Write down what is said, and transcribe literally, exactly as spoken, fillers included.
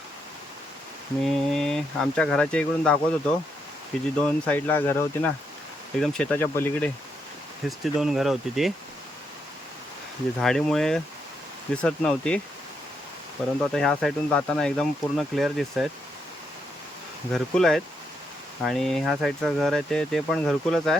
मी आमच्या घराच्या इकडून दाखवत होतो की जी दोन साईडला घरं होती ना, एकदम शेताच्या पलीकडे, हीच ती दोन घरं होती. ती जी झाडीमुळे दिसत नव्हती, परंतु आता ह्या साईडून जाताना एकदम पूर्ण क्लिअर दिसत आहेत. घरकुल आहेत आणि ह्या साईडचं घर आहे ते ते पण घरकुलच आहे.